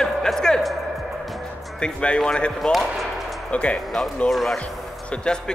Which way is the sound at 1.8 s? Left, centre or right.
Centre.